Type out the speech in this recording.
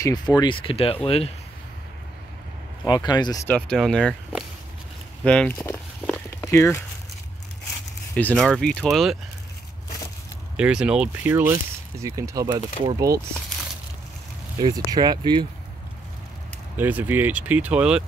1940s cadet lid. All kinds of stuff down there. Then here is an RV toilet. There's an old Peerless, as you can tell by the four bolts. There's a trap view. There's a VHP toilet.